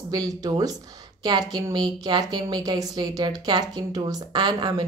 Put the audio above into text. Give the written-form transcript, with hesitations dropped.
Build tools, catkin make, catkin make isolated, catkin tools, and